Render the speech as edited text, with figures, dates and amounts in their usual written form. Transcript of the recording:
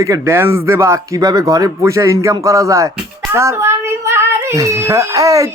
Dance দেবা, কিভাবে ঘরে পয়সা ইনকাম করা যায় তার আমি পারি। এই।